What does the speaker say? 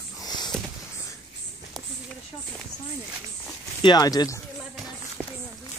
Did you get a shot of the sign at least? Yeah, I did.